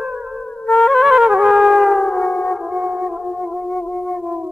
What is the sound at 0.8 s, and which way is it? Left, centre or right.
Music, centre.